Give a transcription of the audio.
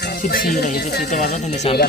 14 แล้ว เห็น 14 แต่ว่าบ่ทันได้สาม